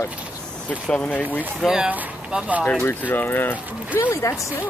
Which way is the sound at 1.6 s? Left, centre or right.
Centre.